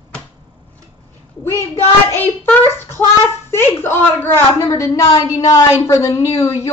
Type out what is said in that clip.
We've got a first class Sigs autograph, number to 99 for the New